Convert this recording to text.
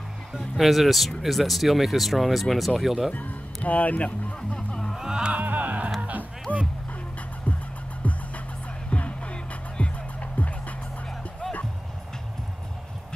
And is that steel make it as strong as when it's all healed up? No.